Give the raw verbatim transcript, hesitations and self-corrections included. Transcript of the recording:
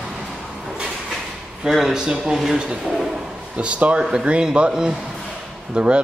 Fairly simple. Here's the, the start, the green button, the red.